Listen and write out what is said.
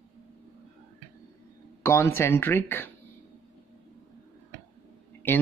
Concentric in